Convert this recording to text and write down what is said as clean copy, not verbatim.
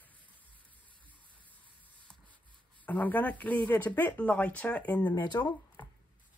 And I'm going to leave it a bit lighter in the middle.